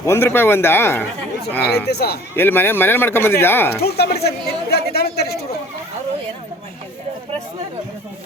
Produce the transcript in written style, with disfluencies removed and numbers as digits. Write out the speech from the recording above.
1 ರೂಪಾಯಿ ಒಂದಾ? ಹಾಂ, ಎಲ್ಲಿ ಮನೇಲಿ ಮಾಡ್ಕೊಂಬಂದಿದ್ದಾ?